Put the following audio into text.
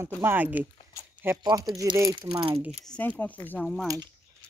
Mag. Reporta direito, Mag. Sem confusão, Mag.